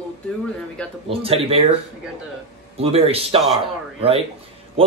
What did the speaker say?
Little dude, and then we got the little teddy bear. We got the blueberry star, right?